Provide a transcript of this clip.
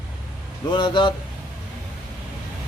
2000.